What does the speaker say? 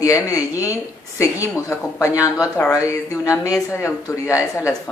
De Medellín seguimos acompañando a través de una mesa de autoridades a las